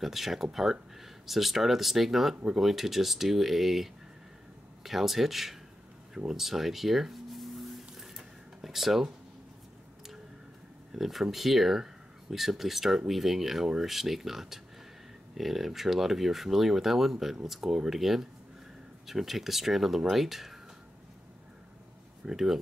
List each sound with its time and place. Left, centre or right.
0.0 s speech: centre
6.1 s a sound: centre
8.5 s speech: centre
10.9 s speech: centre
22.2 s speech: centre